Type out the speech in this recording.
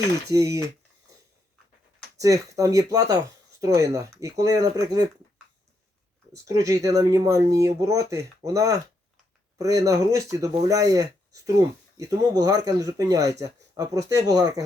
Цієї, цих, там є плата встроєна. І коли, наприклад, ви скручуєте на мінімальні обороти, вона при нагрузці додає струм. І тому болгарка не зупиняється. А в простих болгарках